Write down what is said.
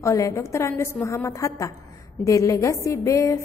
Oleh Dr. Andus Muhammad Hatta. Delegasi B.